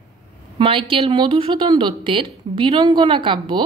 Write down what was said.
Michael Madhusudan দত্তের বীরাঙ্গনা কাব্য।